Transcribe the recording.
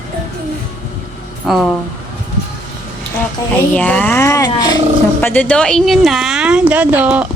Oh. Okay. Ayan. So, padudoin nyo na, Dodo.